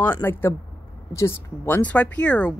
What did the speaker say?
Like the just one swipe here,